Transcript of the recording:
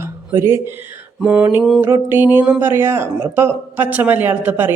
ഒരു മോർണിംഗ് റൊട്ടീനെന്നും പറയാം, നമ്മളിപ്പോൾ പച്ച മലയാളത്തിൽ പറയാം.